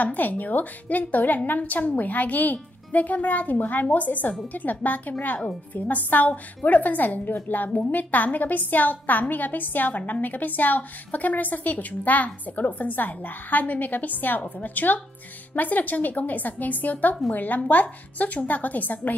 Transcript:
Cắm thẻ nhớ lên tới là 512 GB. Về camera thì M21 sẽ sở hữu thiết lập 3 camera ở phía mặt sau với độ phân giải lần lượt là 48 megapixel, 8 megapixel và 5 megapixel, và camera selfie của chúng ta sẽ có độ phân giải là 20 megapixel ở phía mặt trước. Máy sẽ được trang bị công nghệ sạc nhanh siêu tốc 15W giúp chúng ta có thể sạc đầy.